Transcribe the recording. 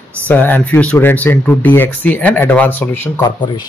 And few students into DXC and Advanced Solution Corporation.